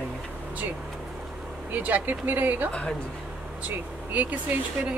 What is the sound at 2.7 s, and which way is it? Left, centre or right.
Speech, left.